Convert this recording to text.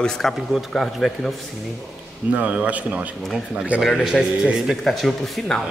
O escape enquanto o carro estiver aqui na oficina, hein? Não, eu acho que não. Acho que nós vamos finalizar. É melhor deixar essa expectativa pro final.